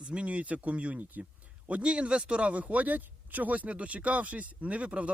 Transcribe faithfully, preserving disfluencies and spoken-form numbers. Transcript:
Змінюється ком'юніті. Одні інвестора виходять, чогось не дочекавшись, не виправдавши.